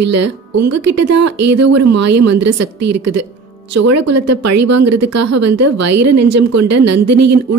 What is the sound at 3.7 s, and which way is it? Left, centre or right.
A woman's voice, right.